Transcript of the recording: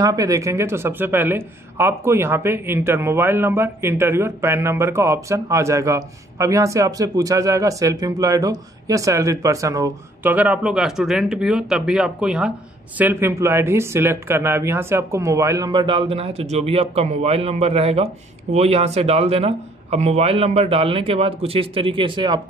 यहाँ पे देखेंगे तो सबसे पहले आपको यहाँ पे enter mobile number, enter your PAN number का ऑप्शन आ जाएगा। अब यहाँ से आपसे पूछा जाएगा सेल्फ एम्प्लॉयड हो या सैलरीड पर्सन हो। तो अगर आप लोग स्टूडेंट भी हो तब भी आपको यहाँ सेल्फ एम्प्लॉयड ही सिलेक्ट करना है। अब यहाँ से आपको मोबाइल नंबर डाल देना है, तो जो भी आपका मोबाइल नंबर रहेगा वो यहाँ से डाल देना। अब मोबाइल नंबर डालने के बाद कुछ इस तरीके से आपको।